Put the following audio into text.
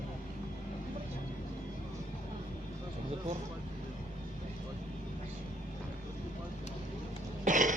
Затвор.